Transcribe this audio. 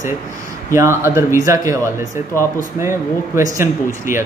से या other visa के हवाले से, तो आप उसमें वो क्वेश्चन पूछ लिया।